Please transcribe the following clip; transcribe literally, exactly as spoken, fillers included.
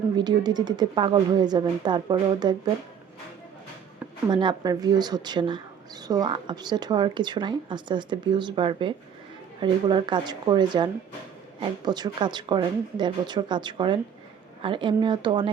Video দিতে দিতে পাগল হয়ে যাবেন, তারপরেও দেখবেন মানে আপনার ভিউজ হচ্ছে না। সো আপসেট হওয়ার কিছু নাই, আস্তে আস্তে ভিউজ বাড়বে। রেগুলার কাজ করে যান, এক বছর কাজ করেন, দেড় বছর কাজ করেন। আর এমনিও তো অনেক।